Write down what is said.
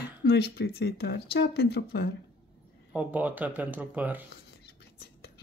Nu șprițuitor. Ceva pentru păr. O botă pentru păr. Șprițuitor.